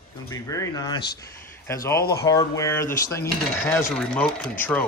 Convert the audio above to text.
Gonna be very nice. Has all the hardware. This thing even has a remote control.